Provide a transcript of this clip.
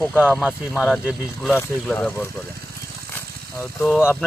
পোকা মাছি মারা যে বিষগুলো আছে এগুলো ব্যবহার করেন। তো আপনি।